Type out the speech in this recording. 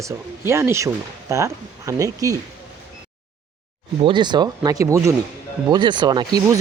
ইয়ানি শুনো, তার মানে কি? বুঝেছ নাকি বুঝুনি? বুঝেছ নাকি?